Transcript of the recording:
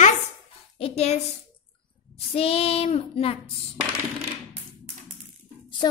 As it is same nuts. So